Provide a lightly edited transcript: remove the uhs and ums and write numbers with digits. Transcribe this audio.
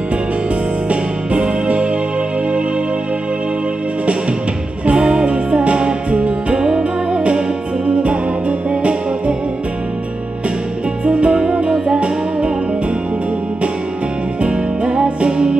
改札の前つなぐ手と手、いつものざわめき新しい。